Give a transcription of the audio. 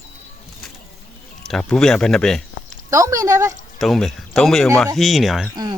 ဒါဘူးပင်ကဘယ်နှစ်ပင် သုံးပင်တည်းပဲ။ သုံးပင်သုံးပင်မှာဟီးနေရတယ်။ อืม။